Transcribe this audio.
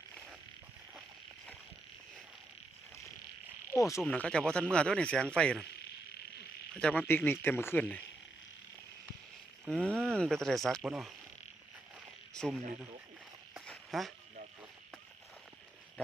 โอ้ ซุมนั่นเขาเจ้าบ่ทันเมือตัวนี้ แสงไฟนั่น เขาเจ้ามาปิกนิกแต่มื้อคืนนี่ เป็นตาได้สักบ่เนาะ ซุมนี่เนาะ ฮะ